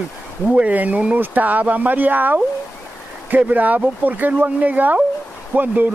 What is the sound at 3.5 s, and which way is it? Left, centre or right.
Speech, right.